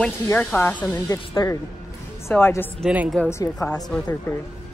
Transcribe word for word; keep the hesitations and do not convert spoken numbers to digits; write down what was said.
Went to your class and then ditched third. So I just didn't go to your class or third period.